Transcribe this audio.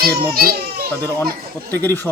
এর মধ্যে তাদের অনেক প্রত্যেকেরই।